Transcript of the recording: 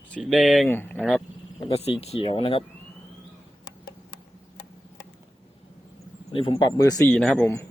สีแดงนะครับ แล้วก็สีเขียวนะครับ นี่ผมปรับเบอร์4นะครับผม